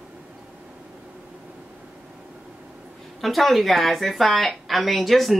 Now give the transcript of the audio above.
I'm telling you guys, if I mean, just